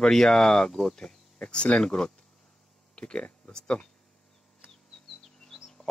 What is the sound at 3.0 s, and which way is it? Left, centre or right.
Speech, left.